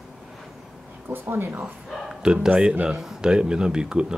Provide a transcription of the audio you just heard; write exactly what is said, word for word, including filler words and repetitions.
Goes on and off. The diet lah, diet may not be good.